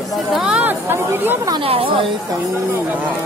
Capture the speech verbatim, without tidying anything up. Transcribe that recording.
सिद्धांत खाली वीडियो बनाने आए हो।